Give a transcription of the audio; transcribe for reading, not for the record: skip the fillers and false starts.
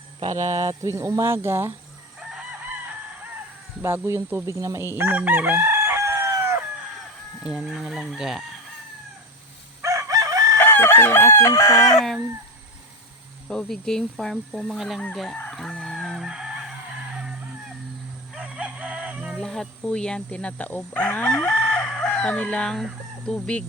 Para tuwing umaga, bago yung tubig na maiinom nila. Ayan mga langga. Ito po yung aking farm. Rovi Game Farm po mga langga. Ayan. Ayan, lahat po yan tinataob ang kanilang tubig.